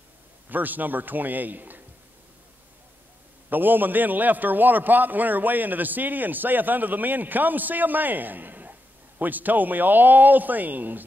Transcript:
Verse number 28. The woman then left her water pot, went her way into the city, and saith unto the men, Come see a man which told me all things.